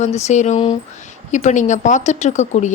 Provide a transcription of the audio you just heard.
வந்து சேரும். இப்போ நீங்கள் பார்த்துட்ருக்கக்கூடிய.